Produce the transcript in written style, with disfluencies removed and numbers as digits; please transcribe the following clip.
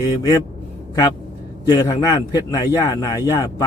AMF ครับเจอทางด้านเพชรนายย่านายย่า